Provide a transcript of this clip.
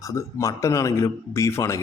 അത് മട്ടനാണെങ്കിലും ബീഫാണെങ്കിലും.